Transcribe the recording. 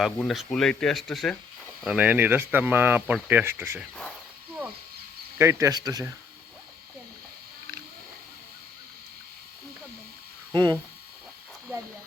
ભાગુને સ્કૂલે ટેસ્ટ છે અને એની રસ્તામાં પણ ટેસ્ટ છે. કઈ ટેસ્ટ છે? હું?